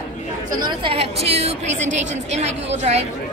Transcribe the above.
So notice I have two presentations in my Google Drive.